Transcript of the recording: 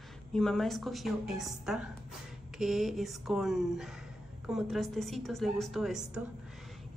Mi mamá escogió esta, que es con como trastecitos, le gustó esto.